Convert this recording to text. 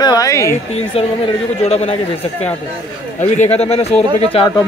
भाई 300 रुपये में लड़कियों को जोड़ा बना के भेज सकते हैं यहाँ पे। अभी देखा था मैंने 100 रुपये के 4 टॉप।